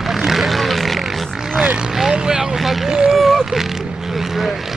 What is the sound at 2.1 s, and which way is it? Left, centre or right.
Vehicle, centre.